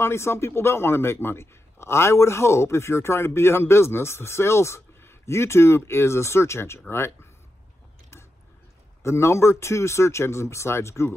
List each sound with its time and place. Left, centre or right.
0.0 s a man's voice: left
9.0 s a man's voice: left